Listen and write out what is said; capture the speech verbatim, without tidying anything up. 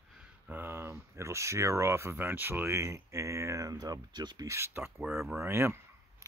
Um, it'll shear off eventually, and I'll just be stuck wherever I am.